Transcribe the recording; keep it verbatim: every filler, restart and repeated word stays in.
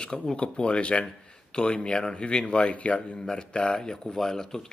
Koska ulkopuolisen toimijan on hyvin vaikea ymmärtää ja kuvailla.